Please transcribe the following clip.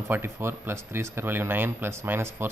144 plus 3 square value 9 plus minus 4.